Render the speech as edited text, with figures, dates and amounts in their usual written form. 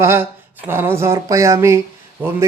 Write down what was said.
స్నానం సమర్పయామి. ఓం.